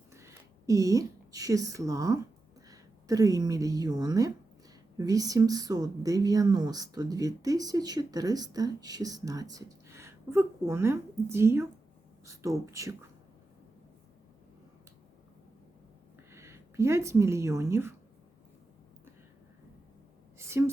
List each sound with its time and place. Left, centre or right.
0.1 s a woman's voice: centre
16.3 s speech: centre
20.4 s a sound: centre